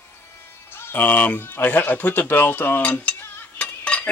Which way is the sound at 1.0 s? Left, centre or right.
Left.